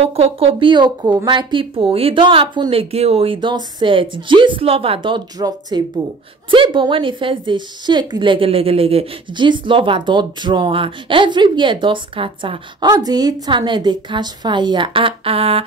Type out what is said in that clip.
Okokobioko, my people, e don happen again o, e don set. Gistlover don drop table. Table when e first dey shake lege lege lege, Gistlover don draw am. Everywhere don scatter. All the internet dey catch fire. Ah ah.